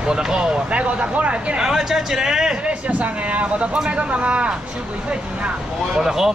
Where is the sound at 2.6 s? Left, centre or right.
Right.